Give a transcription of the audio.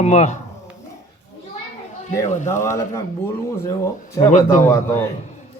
બે વધાવા કાંઈક બોલવું છે હો. છે બતાવવા તો.